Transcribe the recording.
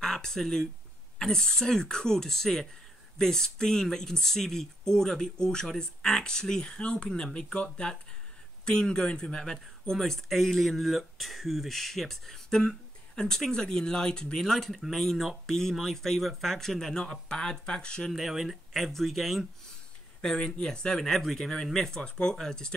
Absolute, and it's so cool to see it. This theme that you can see the Order of the Allshard is actually helping them. They got that theme going through that almost alien look to the ships. And things like the Enlightened. The Enlightened may not be my favourite faction. They're not a bad faction. They're in every game. They're in every game. They're in Mythos,